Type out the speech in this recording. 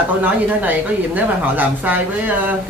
Tôi nói như thế này, có gì nếu mà họ làm sai với.